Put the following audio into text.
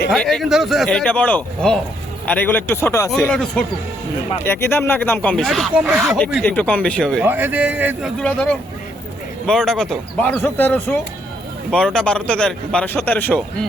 হ্যাঁ, এইখানে ধরো। এইটা বড়? হ্যাঁ। আর এগুলো একটু ছোট আছে। ওগুলো একটু ছোট। একই দাম না দাম কম বেশি? একটু কম বেশি হবেই তো। একটু কম বেশি হবে। হ্যাঁ, এই যে এই জোড়া ধরো। বড়টা কত? 1200 1300। বড়টা 1200 1300।